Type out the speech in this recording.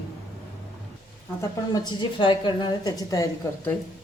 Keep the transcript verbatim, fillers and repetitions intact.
आता आपण मच्छी जी फ्राय करणार आहे त्याची तयारी करतोय.